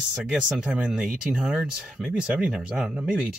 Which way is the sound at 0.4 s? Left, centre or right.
Right.